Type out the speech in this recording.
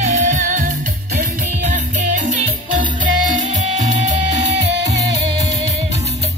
El día que te encontré.